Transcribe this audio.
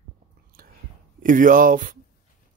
If you have